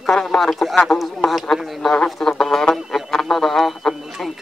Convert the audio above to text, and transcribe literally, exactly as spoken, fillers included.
Kaloo maaragtay aad ugu mahad celinaynaa waftiga ballaaran ee culimada ah, culmadiinka.